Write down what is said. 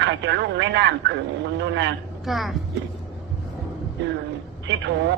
ให้จะลงในน้ำผึ้งมึงดูนะ ค่ะ 16